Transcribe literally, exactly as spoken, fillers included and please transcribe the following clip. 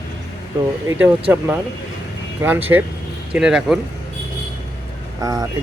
তো এইটা হচ্ছে আপনার ক্রান শেপ, চিনে রাখুন। আর।